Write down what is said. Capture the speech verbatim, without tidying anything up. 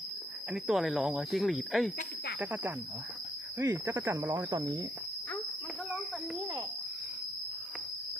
อันนี้ตัวอะไรร้องวะจิ้งหรีด เอ้ย จักรจันทร์ จักรจั่นเหรอ เฮ้ยจักรจั่นมาร้องในตอนนี้ เอ้า มันก็ร้องตอนนี้แหละ